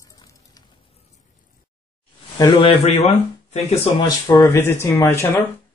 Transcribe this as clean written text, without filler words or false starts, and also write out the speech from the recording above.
Hello everyone, thank you so much for visiting my channel.